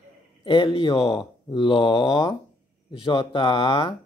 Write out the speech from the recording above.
L-O, Ló, J-A,